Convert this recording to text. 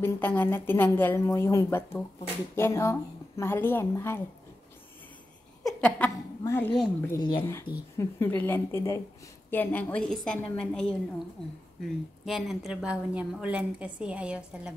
Bintangan na tinanggal mo yung bato. Yan oh, mahal yan, mahal. Mahal yan, brilyante. Brillante daw. Yan, ang isa naman ayun oh. Yan ang trabaho niya. Maulan kasi, ayaw sa labas.